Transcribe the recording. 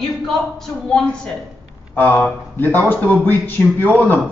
You've got to want it. Для того, чтобы быть чемпионом,